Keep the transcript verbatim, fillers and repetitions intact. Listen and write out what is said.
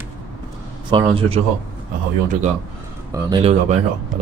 放上去之后，然后用这个呃内六角扳手把它。